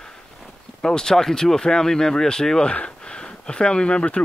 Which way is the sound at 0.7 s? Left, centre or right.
Centre.